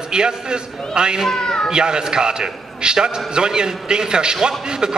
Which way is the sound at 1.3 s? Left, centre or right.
Centre.